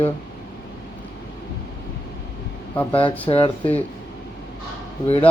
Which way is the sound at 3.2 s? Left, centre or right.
Left.